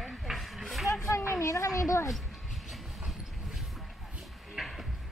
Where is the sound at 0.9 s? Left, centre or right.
Left.